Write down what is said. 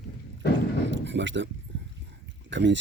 Бачите, камінці.